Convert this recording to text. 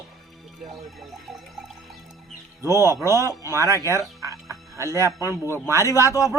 જો વાપરો મારા ઘેર અલ્યા પણ મારી વાત વાપરો.